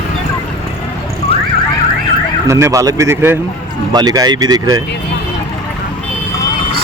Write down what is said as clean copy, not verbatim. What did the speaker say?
नन्हे बालक भी दिख रहे हैं, हम बालिकाएं भी दिख रहे हैं।